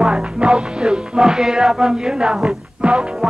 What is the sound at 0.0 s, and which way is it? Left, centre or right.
Music, centre.